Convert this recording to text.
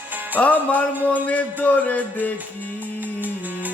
আমার মনে তোরে দেখি।